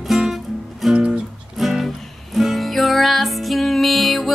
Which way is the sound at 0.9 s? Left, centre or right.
Centre.